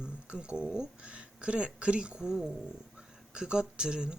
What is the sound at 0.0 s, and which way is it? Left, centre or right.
Speech, right.